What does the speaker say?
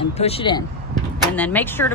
And push it in. And then make sure to